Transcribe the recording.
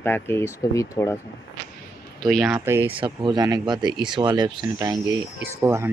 पे आके इसको भी थोड़ा सा, तो यहाँ पे ये सब हो जाने के बाद इस वाले ऑप्शन पे आएंगे, इसको।